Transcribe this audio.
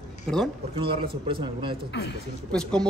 ¿Perdón? ¿Por qué no dar la sorpresa en alguna de estas presentaciones? Pues como